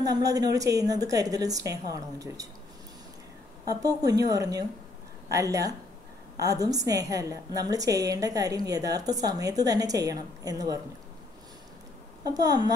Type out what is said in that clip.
നമ്മളതിനോട് ചെയ്യുന്നത് കരുതലും സ്നേഹമാണോ എന്ന് ചോദിച്ചു. അപ്പോൾ കുഞ്ഞു പറഞ്ഞു, അല്ല, അതും സ്നേഹമല്ല, നമ്മൾ ചെയ്യേണ്ട കാര്യം യഥാർത്ഥ സമയത്ത് തന്നെ ചെയ്യണം എന്ന് പറഞ്ഞു. അപ്പോൾ അമ്മ